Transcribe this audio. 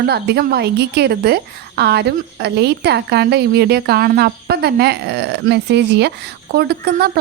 അധികം വൈകിക്കരുത്, ആരും ലേറ്റ് ആക്കാണ്ട് ഈ വീഡിയോ കാണുന്ന അപ്പം തന്നെ മെസ്സേജ് ചെയ്യുക. കൊടുക്കുന്ന.